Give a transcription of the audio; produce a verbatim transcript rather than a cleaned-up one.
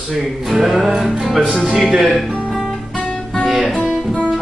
Singing, uh, but since he did Yeah.